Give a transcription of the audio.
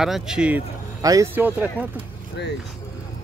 Garantido. Aí esse outro é quanto? 3.